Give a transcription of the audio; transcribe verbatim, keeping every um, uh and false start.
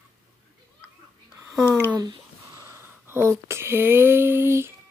Um, okay.